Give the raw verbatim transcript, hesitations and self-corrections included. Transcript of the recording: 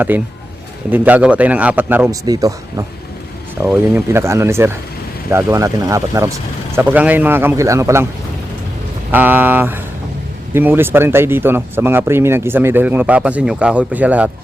Natin. And then gagawa tayo ng apat na rooms dito, no. So yun yung pinakaano ni sir. Gagawa natin ng apat na rooms. Sa pagka ngayon, mga kamukil, ano pa lang, ah, dimulis pa rin tayo dito, no, sa mga primi ng kisame dahil kung napapansin nyo, kahoy pa siya lahat.